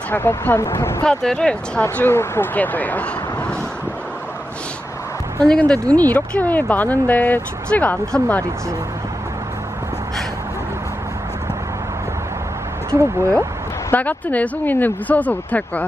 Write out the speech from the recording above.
작업한 벽화들을 자주 보게 돼요. 아니 근데 눈이 이렇게 많은데 춥지가 않단 말이지. 저거 뭐예요? 나 같은 애송이는 무서워서 못할 거야.